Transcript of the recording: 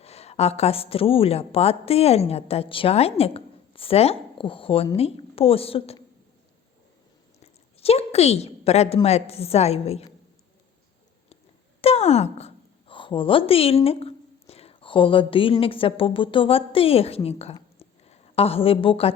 А каструля, пательня та чайник – це кухонний посуд. Який предмет зайвий? Так, холодильник. Холодильник – це побутова техніка. А глибока